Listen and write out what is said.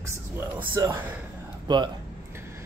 As well. So, but.